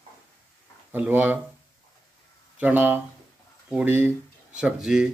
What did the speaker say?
हलवा, चना, पूड़ी, सब्जी।